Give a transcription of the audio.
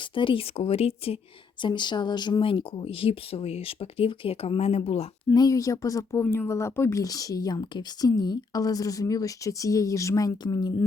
В старій сковорідці замішала жменьку гіпсової шпаклівки, яка в мене була. Нею я позаповнювала побільші ямки в стіні, але зрозуміло, що цієї жменьки мені